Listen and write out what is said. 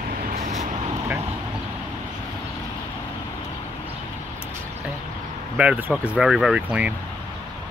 Okay. Bed of the truck is very, very clean.